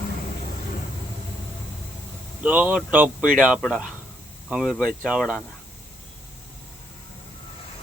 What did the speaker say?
જો ટોપ પીડા આપણા અમીરભાઈ ચાવડાના.